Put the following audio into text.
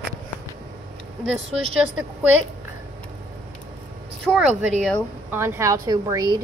This was just a quick tutorial video on how to breed.